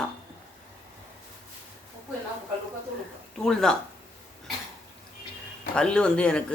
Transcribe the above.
தூள் தான். கல் வந்து எனக்கு.